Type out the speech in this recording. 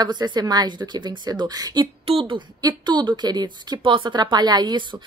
Você ser mais do que vencedor. E tudo, queridos, que possa atrapalhar isso,